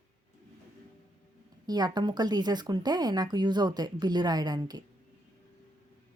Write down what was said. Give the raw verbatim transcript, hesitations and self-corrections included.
ఈ అట్ట ముక్కలు తీసేసుకుంటే నాకు యూజ్ అవుతాయి బిల్లు రాయడానికి.